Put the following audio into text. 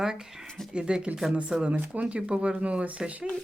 Так, і декілька населених пунктів повернулося, ще й.